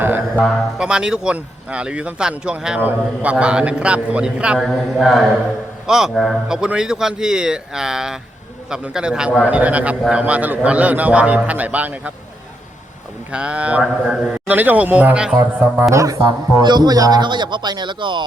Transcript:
ประมาณนี้ทุกคนรีวิวสั้นๆ ช่วง5โมงกว่าๆนะครับ สวัสดีครับ ก็ขอบคุณวันนี้ทุกท่านที่ สนับสนุนการเดินทางของวันนี้ด้วยนะครับ เดี๋ยวมาสรุปตอนเลิกนะว่ามีท่านไหนบ้างนะครับ ขอบคุณครับ ตอนนี้จะ6โมงแล้วนะ สมาธิสัมโพ โยมก็พยายามให้เขาขยับเข้าไปไงแล้วก็